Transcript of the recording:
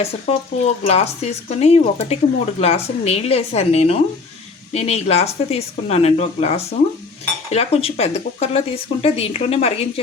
పెసరపప్పు గ్లాస్ తీసుకుని 1కి 3 గ్లాసులు నీళ్ళు వేసాను. నేను ఈ గ్లాస్తో తీసుకున్నానండి ఒక గ్లాసు. ఇలా కొంచెం పెద్ద కుక్కర్లో తీసుకుంటే దీంట్లోనే మరిగించే.